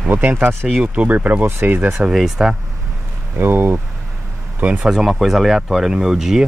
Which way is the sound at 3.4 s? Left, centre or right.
Right.